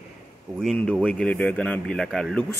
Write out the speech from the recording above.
Window regulator gonna be like a loose.